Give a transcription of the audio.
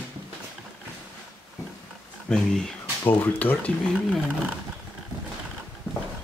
Maybe over 30, maybe, I don't know.